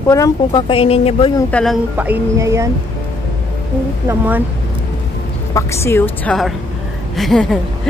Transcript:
Ko alam kung kakainin niya ba yung talang pain niya yan. Ulit naman. Paksiw, char.